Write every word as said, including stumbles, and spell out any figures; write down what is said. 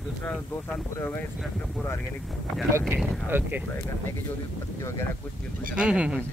दूसरा दो साल पूरे हो गए इसमें, अपना पूरा organic. Okay, okay. पूरा गन्ने की जो भी पत्ती वगैरह कुछ बिल्कुल हम्म, हम्म, हम्म।